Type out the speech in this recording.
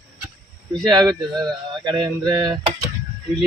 ಖುಷಿ ಆಗುತ್ತೆ ಸರ್. ಆ ಕಡೆ ಅಂದರೆ ಇಲ್ಲಿ.